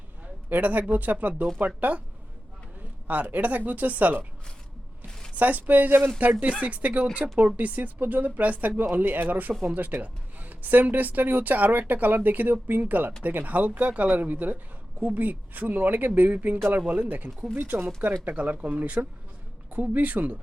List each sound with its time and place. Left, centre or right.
0.5 s speech: right
3.1 s speech: right
5.4 s speech: right
8.8 s speech: right